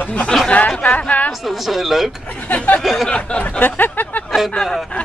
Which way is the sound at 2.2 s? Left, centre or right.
Left.